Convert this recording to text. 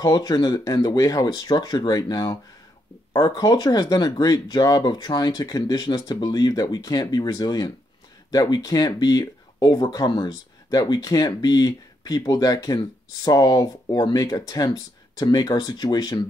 Culture and the way how it's structured right now, our culture has done a great job of trying to condition us to believe that we can't be resilient, that we can't be overcomers, that we can't be people that can solve or make attempts to make our situation.